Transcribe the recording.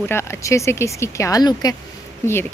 पूरा अच्छे से कि इसकी क्या लुक है। ये देखिए।